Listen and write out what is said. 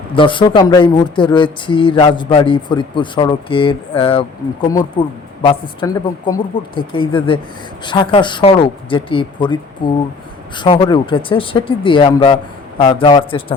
দর্শক, আমরা এই মুহূর্তে রয়েছি রাজবাড়ী ফরিদপুর সড়কের কোমরপুর বাস স্ট্যান্ড এবং কোমরপুর থেকে এই যে শাখা সড়ক যেটি ফরিদপুর শহরে উঠেছে সেটি দিয়ে আমরা যাওয়ার চেষ্টা।